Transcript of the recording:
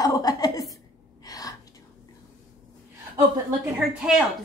was. I don't know. Oh, but look at her tail.